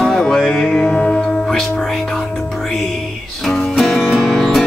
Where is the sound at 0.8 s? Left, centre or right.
Centre.